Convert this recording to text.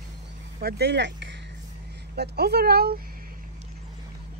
What they like. But overall,